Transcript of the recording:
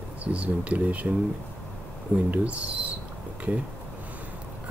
This is ventilation windows. Okay.